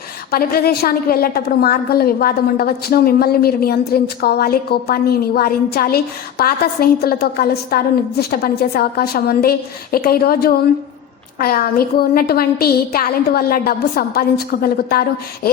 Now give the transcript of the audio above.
పని ప్రదేశానికి వెళ్ళేటప్పుడు మార్గంలో వివాదం ఉండవచ్చును. మిమ్మల్ని మీరు నియంత్రించుకోవాలి. కోపాన్ని నివారించాలి. పాత స్నేహితులతో కలుస్తారు. నిర్దిష్ట పనిచేసే అవకాశం ఉంది. ఇక ఈరోజు మీకు ఉన్నటువంటి టాలెంట్ వల్ల డబ్బు సంపాదించుకోగలుగుతారు.